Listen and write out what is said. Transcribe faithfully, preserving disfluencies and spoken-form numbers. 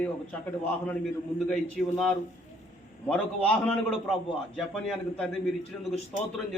ఒక చక్కటి వాహనాన్ని మీరు ముందుగా ఇచ్చి ఉన్నారు. మరొక వాహనాన్ని కూడా ప్రభు జపనీయానికి తండ్రి మీరు ఇచ్చినందుకు స్తోత్రం.